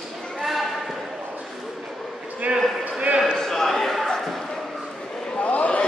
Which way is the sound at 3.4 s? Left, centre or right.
Centre.